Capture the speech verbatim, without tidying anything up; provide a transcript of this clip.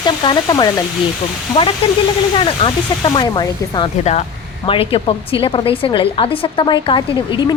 കനത്ത മഴ നൽകിയേക്കും. വടക്കൻ ജില്ലകളിലാണ് അതിശക്തമായ മഴയ്ക്ക് സാധ്യത. മഴയ്ക്കൊപ്പം ചില പ്രദേശങ്ങളിൽ അതിശക്തമായ കാറ്റിനും ഇടിമിന്നലിനും.